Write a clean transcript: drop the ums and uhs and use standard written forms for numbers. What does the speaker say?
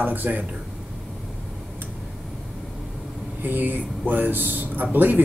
Alexander. He was, I believe he